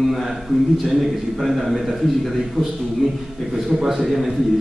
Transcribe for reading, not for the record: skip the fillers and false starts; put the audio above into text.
Un quindicenne che si prende la metafisica dei costumi e questo qua seriamente gli dice.